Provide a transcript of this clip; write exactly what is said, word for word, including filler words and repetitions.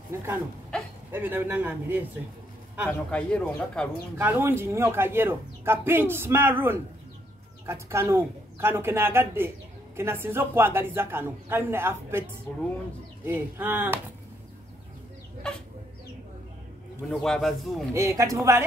Ne kano. Ebyo byonna byonna nga mbireese. Kano kayero nga kalungi. Kalungi nnyo kayero. Ka pink maroon. Kati kano kano kenayagadde kenasinze okwagaliza kano. Kalimu ne half pet. Bulungi. Eh, ha. Buno bw'abazungu. Eh, kati bubale.